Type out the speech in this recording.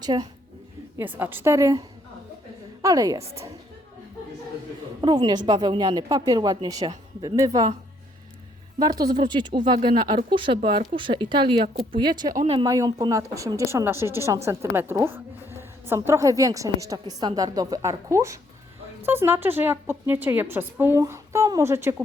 Jest A4, ale jest. Również bawełniany papier, ładnie się wymywa. Warto zwrócić uwagę na arkusze, bo arkusze Italii, jak kupujecie, one mają ponad 80 na 60 cm. Są trochę większe niż taki standardowy arkusz, co znaczy, że jak potniecie je przez pół, to możecie kupić.